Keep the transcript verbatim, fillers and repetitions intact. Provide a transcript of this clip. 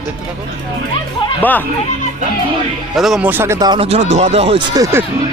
দেখতে থাকো। বাহ, এই দেখো, মশাকে তাড়ানোর জন্য ধোয়া দেওয়া হয়েছে।